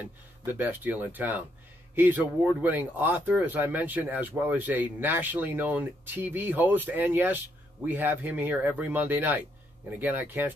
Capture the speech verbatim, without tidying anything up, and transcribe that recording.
The best deal in town. He's award-winning author, as I mentioned, as well as a nationally known T V host. And yes, we have him here every Monday night. And again, I can't